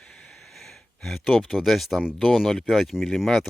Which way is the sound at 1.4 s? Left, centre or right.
Centre.